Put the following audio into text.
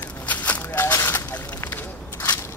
कोही आएर।